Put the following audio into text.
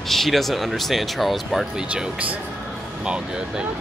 She doesn't understand Charles Barkley jokes. I'm all good, thank you.